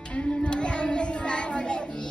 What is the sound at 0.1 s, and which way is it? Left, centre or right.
Child singing, left.